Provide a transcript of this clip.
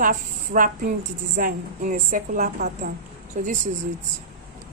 Start wrapping the design in a circular pattern. So this is it.